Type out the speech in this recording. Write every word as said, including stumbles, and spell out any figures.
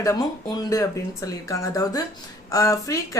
இடமும் உண்டு அப்படின்னு சொல்லியிருக்காங்க. அதாவது ஃப்ரீ.